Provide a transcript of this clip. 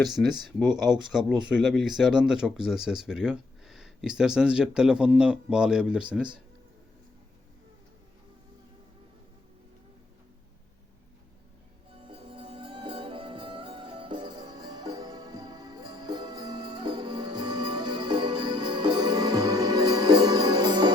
Bu AUX kablosuyla bilgisayardan da çok güzel ses veriyor. İsterseniz cep telefonuna bağlayabilirsiniz.